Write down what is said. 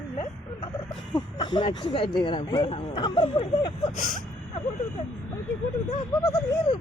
நச்சு காட்டுக்கிறான்.